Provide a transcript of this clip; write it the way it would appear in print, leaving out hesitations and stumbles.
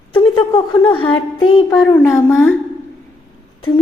তুমি তো কখনো হারতেই পারো না মা। তুমি।